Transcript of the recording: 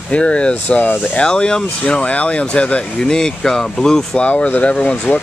Here is the alliums. You know, alliums have that unique blue flower that everyone's looking